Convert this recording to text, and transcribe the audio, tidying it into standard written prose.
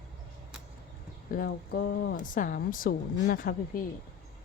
แล้วก็30นะคะพี่ๆ